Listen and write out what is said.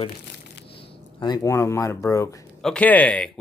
I think one of them might have broke. Okay,